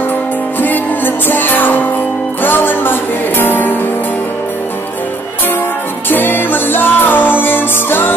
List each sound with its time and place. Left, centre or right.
0.6 s music: left
6.0 s music: left